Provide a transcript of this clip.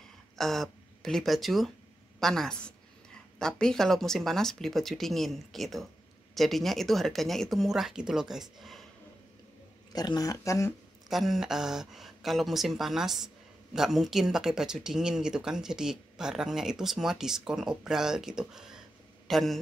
Beli baju panas. Tapi kalau musim panas beli baju dingin gitu. Jadinya itu harganya itu murah gitu loh guys. Karena kan kalau musim panas nggak mungkin pakai baju dingin gitu kan. Jadi barangnya itu semua diskon obral gitu. Dan